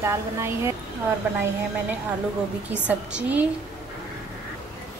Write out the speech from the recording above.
दाल बनाई है और बनाई है मैंने आलू गोभी की सब्जी।